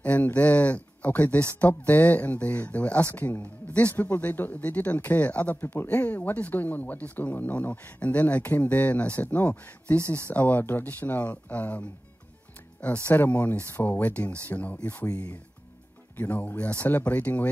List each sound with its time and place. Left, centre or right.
0.0 s speech: left
13.0 s speech: left
16.2 s speech: left